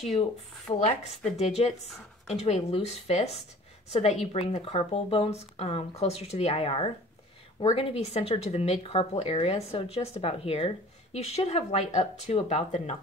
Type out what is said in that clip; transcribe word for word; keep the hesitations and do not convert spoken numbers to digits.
You flex the digits into a loose fist so that you bring the carpal bones um, closer to the I R. We're gonna be centered to the mid-carpal area, so just about here. You should have light up to about the knuckle.